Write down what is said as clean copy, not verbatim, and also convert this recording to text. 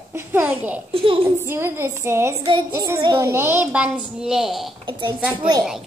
Okay, let's see what this is. This is Bonnet Banjle. It's a twig. Like.